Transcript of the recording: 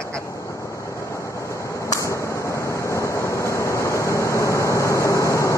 กัน